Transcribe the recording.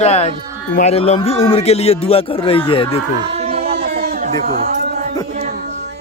तुम्हारे लंबी उम्र के लिए दुआ कर रही है। देखो देखो।